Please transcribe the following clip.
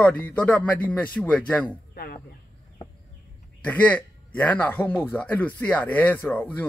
ဒီသောတာမတ္တိမဲ့ရှုဝဲကျမ်းကို မှန်ပါဗျာ တကယ်ရဟန္တာဟုတ်မဟုတ်ဆိုတာအဲ့လိုစစ်ရတယ်ဆိုတော့ဦးဇင်း။